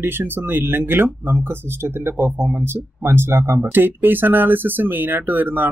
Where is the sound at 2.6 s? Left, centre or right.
Right.